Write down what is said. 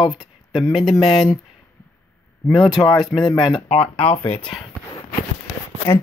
The Minutemen, militarized Minutemen outfit. And